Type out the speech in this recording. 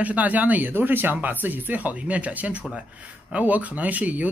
但是大家呢也都是想把自己最好的一面展现出来，而我可能是有。